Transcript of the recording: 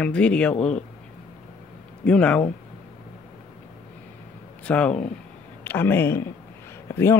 video up. You know. So, I mean, if you don't